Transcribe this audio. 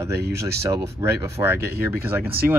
They usually sell right before I get here because I can see when